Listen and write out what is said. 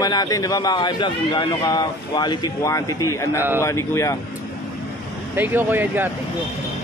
Natin, di ba mga ka-vlog, kung gaano ka quality, quantity ang nakuha ni Kuya. Thank you, Kuya Edgar. Thank you.